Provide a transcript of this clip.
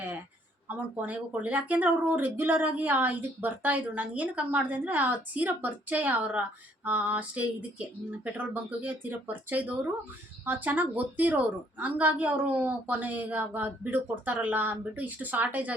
Amount ಕೊನೆಗೂ ಕೊಡಲಿಲ್ಲ. ಯಾಕೆಂದರೆ ಅವರು ರೆಗ್ಯುಲರಾಗಿ ಆ ಇದಕ್ಕೆ ಬರ್ತಾಯಿದ್ರು. ನಾನು ಏನಕ್ಕೆ ಹಂಗೆ ಮಾಡಿದೆ ಅಂದರೆ, ಆ ತೀರ ಪರಿಚಯ ಅವರ ಅಷ್ಟೇ ಇದಕ್ಕೆ ಪೆಟ್ರೋಲ್ ಬಂಕಿಗೆ ತೀರ ಪರಿಚಯದವರು, ಚೆನ್ನಾಗಿ ಗೊತ್ತಿರೋರು. ಹಂಗಾಗಿ ಅವರು ಕೊನೆಗೆ ಬಿಡು ಕೊಡ್ತಾರಲ್ಲ ಅಂದ್ಬಿಟ್ಟು ಇಷ್ಟು ಶಾರ್ಟೇಜ್.